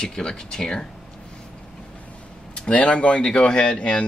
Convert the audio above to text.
Particular container. Then I'm going to go ahead and